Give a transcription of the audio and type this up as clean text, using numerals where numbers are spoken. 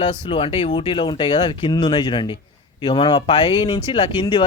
ప్యాలెస్లు అంటే ఈ ఊటీలో ఉంటాయి కదా, అవి కింద ఉన్నాయి చూడండి. ఇక మనం ఆ పై నుంచి ఇలా కింది.